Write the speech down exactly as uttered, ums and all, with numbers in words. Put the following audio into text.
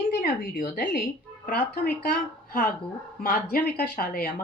ಇಂದಿನ ವಿಡಿಯೋದಲ್ಲಿ ಪ್ರಾಥಮಿಕ ಹಾಗೂ ಮಾಧ್ಯಮಿಕ ಶಾಲೆಯ.